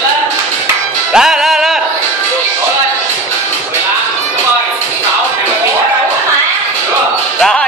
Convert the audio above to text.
Lên lên lên. Rồi.